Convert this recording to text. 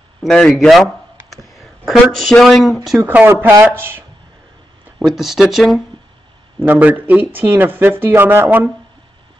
There you go. Curt Schilling, two-color patch with the stitching. Numbered 18 of 50 on that one.